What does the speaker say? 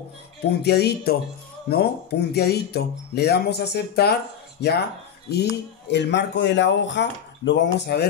Punteadito, ¿no? Punteadito. Le damos a aceptar, ¿ya? Y el marco de la hoja lo vamos a ver.